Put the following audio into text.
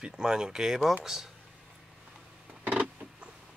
Speed manual gearbox.